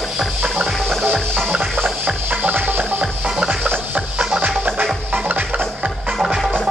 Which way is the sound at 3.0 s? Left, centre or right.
Right.